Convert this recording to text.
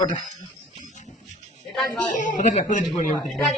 కుదరలే, కుదరలే.